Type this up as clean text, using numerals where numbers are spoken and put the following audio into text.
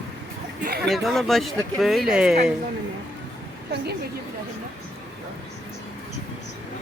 Ne kalabalık böyle. Dann gehen wir hier wieder hin, ne?